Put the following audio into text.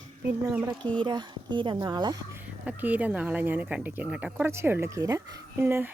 പിന്നെ നമ്മുടെ കീര നാളെ, ആ കീര നാളെ ഞാൻ കണ്ടിക്കും കേട്ടോ. കുറച്ചേ ഉള്ളൂ കീര. പിന്നെ.